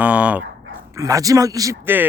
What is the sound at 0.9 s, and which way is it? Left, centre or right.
Speech, right.